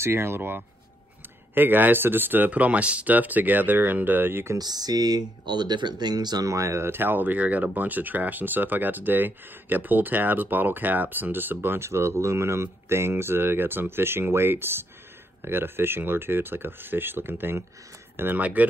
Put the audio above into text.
See you here in a little while. Hey guys, so just put all my stuff together, and you can see all the different things on my towel over here. I got a bunch of trash and stuff I got today. Got pull tabs, bottle caps, and just a bunch of aluminum things. I got some fishing weights. I got a fishing lure too. It's like a fish looking thing. And then my good